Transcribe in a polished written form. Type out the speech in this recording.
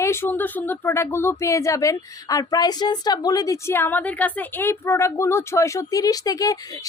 এই সুন্দর সুন্দর প্রোডাক্টগুলো পেয়ে যাবেন। আর প্রাইস রেঞ্জটা বলে দিচ্ছি, আমাদের কাছে এই প্রোডাক্টগুলো 630 থেকে